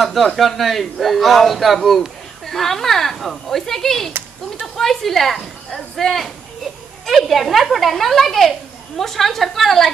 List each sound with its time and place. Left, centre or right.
0.0 s speech: centre